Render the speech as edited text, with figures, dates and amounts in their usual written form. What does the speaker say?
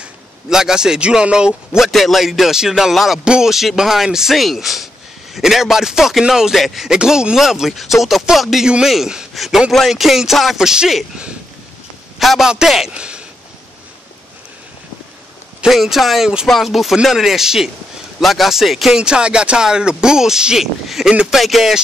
Like I said, you don't know what that lady does. She done a lot of bullshit behind the scenes. And everybody fucking knows that, including Lovely. So what the fuck do you mean? Don't blame King Ty for shit. How about that? King Ty ain't responsible for none of that shit. Like I said, King Ty got tired of the bullshit and the fake ass.